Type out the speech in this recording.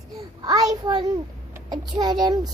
iPhone چهارم.